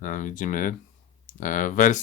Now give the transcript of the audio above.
Widzimy.